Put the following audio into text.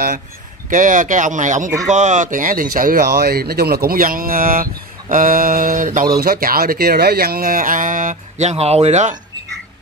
Cái ông này ổng cũng có tiền án tiền sự rồi, nói chung là cũng dân đầu đường xó chợ này kia rồi đó, dân giang hồ này đó.